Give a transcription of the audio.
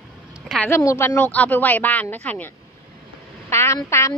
ถ้าสมมุติว่านกเอาไปไว้บ้านนะคะเนี่ย ตาม